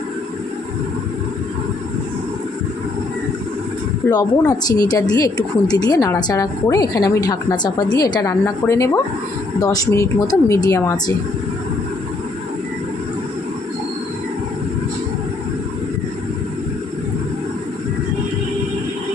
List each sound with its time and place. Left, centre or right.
4.1 s speech: centre